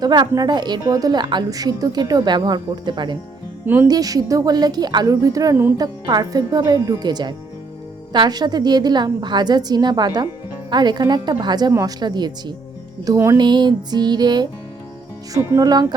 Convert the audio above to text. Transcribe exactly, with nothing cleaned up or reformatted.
তবে আপনারা এর বদলে আলু সিদ্ধ কেটেও ব্যবহার করতে পারেন। নুন দিয়ে সিদ্ধ করলে কি আলুর ভিতরে নুনটা পারফেক্টভাবে ঢুকে যায়। তার সাথে দিয়ে দিলাম ভাজা চীনা বাদাম, আর এখানে একটা ভাজা মশলা দিয়েছি, ধনে, জিরে, শুকনো লঙ্কা।